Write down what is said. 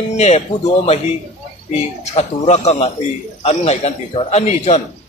Nge Pu Duhoma hi i tha tura ka ngaih i an ngaih kan tih chuan ani chuan.